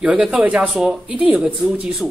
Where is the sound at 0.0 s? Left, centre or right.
Centre.